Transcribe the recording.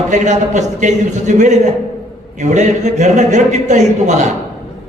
आपल्याकडे आता 45 दिवसाची वेळ आहे ना, एवढ्या घर ना घर टिपता येईल तुम्हाला.